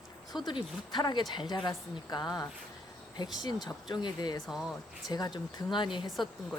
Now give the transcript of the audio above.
소들이 무탈하게 잘 자랐으니까 백신 접종에 대해서 제가 좀 등한히 했었던 거.